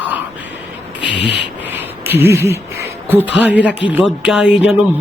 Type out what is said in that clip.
কি কি কোথায় রাখি লজ্জায় যেন।